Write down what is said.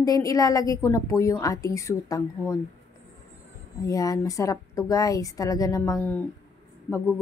And then, ilalagay ko na po yung ating sotanghon. Ayan, masarap to guys. Talaga namang